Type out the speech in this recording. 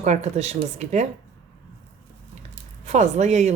Arkadaşımız gibi fazla yayılmıyor.